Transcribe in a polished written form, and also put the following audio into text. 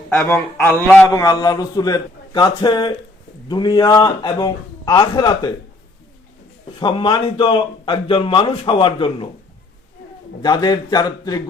এবং আল্লাহ এবং আল্লাহ রসুলের কাছে দুনিয়া এবং আখেরাতে সম্মানিত একজন মানুষ হওয়ার জন্য যাদের চারিত্রিক।